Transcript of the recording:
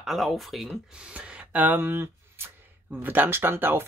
Alle aufregen. Dann stand da auf